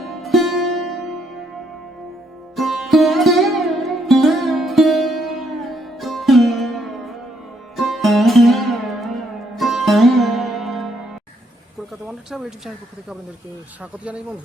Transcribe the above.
Kolkata wonder travel YouTube চ্যানেলের পক্ষ থেকে আপনাদেরকে স্বাগত জানাই বন্ধু।